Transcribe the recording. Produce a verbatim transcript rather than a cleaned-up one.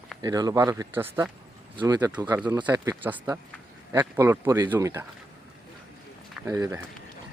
এটা হলো বারো ফিট রাস্তা, জমিতে ঢোকার জন্য চার ফিট রাস্তা, এক প্লট পরেই জমিটা। এই যে দেখেন।